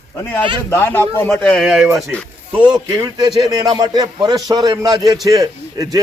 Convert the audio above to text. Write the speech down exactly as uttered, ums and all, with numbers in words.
અને આજે દાન આપવા માટે અહીંયા આવ્યા છે. તો કેવી રીતે છે ને એના માટે પરેશ સર એમના જે છે જે.